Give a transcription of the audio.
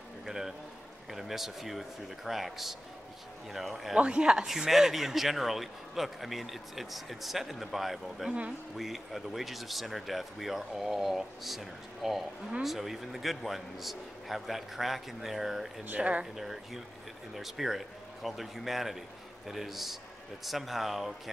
You're gonna miss a few through the cracks, you know. And Well, yes. Humanity in general. Look, I mean, it's said in the Bible that we the wages of sin are death. We are all sinners, all. So even the good ones have that crack in their spirit called their humanity that somehow can.